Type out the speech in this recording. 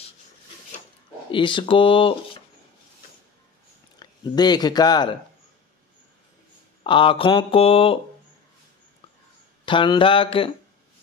इसको देखकर आँखों को ठंडक।